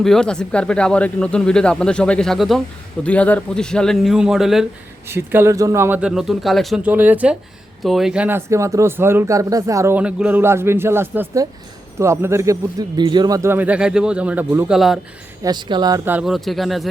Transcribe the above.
Viewers, Asif কার্পেটে আবার একটি নতুন ভিডিওতে আপনাদের সবাইকে স্বাগতম। তো 2025 সালের নিউ মডেলের শীতকালের জন্য আমাদের নতুন কালেকশন চলে এসেছে। তো এখানে আজকে মাত্র 6 রোল কার্পেট আছে, আরও অনেকগুলো রোল আসবে ইনশাল্লাহ আস্তে আস্তে। তো আপনাদেরকে প্রতি ভিডিওর মাধ্যমে আমি দেখাই দেবো। যেমন এটা blue colour, ash colour, তারপর হচ্ছে এখানে আছে।